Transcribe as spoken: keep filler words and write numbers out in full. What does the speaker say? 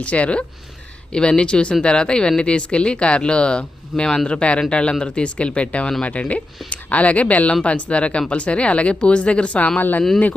పిలిచారు. ఇవన్నీ చూసిన తర్వాత ఇవన్నీ తీసుకెళ్ళి కారులో మేమందరూ పేరెంట్ వాళ్ళందరూ తీసుకెళ్ళి పెట్టామన్నమాట అండి. అలాగే బెల్లం, పంచదార కంపల్సరీ. అలాగే పూజ దగ్గర సామాన్లు అన్నీ.